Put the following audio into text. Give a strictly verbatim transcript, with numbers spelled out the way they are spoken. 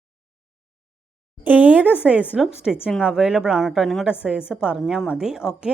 ഏത് സൈസിലും stitching available ആണ് കേട്ടോ. നിങ്ങളുടെ സൈസ് പറഞ്ഞാൽ മതി. ഓക്കെ.